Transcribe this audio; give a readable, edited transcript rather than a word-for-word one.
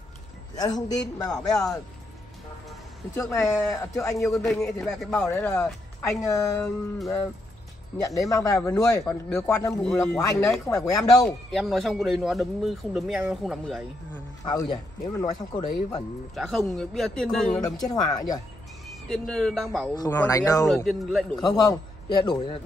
Không tin, mày bảo bây giờ từ trước này, trước anh yêu con Vinh ấy thì cái bầu đấy là anh nhận đấy mang về và nuôi, còn đứa con trong bụng là của anh đấy, không phải của em đâu. Em nói xong câu đấy nó đấm không đấm em, em không làm người. À ừ nhỉ, nếu mà nói xong câu đấy vẫn chả không, bây giờ Tiên đây nó đấm chết Hòa nhỉ. Tiên đang bảo không nào đánh đâu. Tiên lại đổi. Không không, bây giờ đổi.